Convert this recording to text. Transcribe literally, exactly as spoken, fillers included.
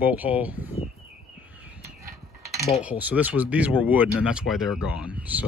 Bolt hole, bolt hole. So this was, these were wooden, and that's why they're gone. So.